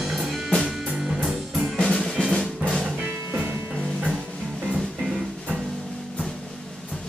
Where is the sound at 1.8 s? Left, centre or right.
Centre.